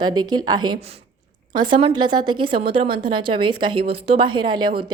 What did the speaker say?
देखील आहे. असं म्हटलं जातं की समुद्र मंथनाच्या वेळेस काही वस्तू बाहेर आल्या होत्या.